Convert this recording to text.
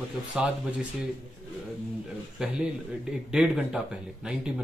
मतलब 7 बजे से पहले, एक डेढ़ घंटा पहले, 90।